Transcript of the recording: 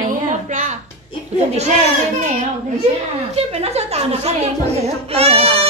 Tôi đi xe này không? Đi xe. Chứ phải nó sao tao. Xe.